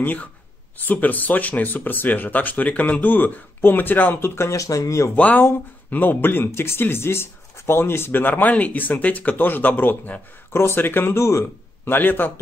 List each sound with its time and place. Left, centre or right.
0.0 s speech: left
4.5 s speech: left
5.1 s speech: left
10.5 s speech: left
11.1 s a man's voice: left
11.8 s speech: left